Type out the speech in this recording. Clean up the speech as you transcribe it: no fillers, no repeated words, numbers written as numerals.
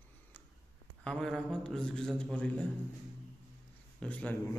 Hammaga rahmat, bizni kuzatib boringlar. Do'stlarga.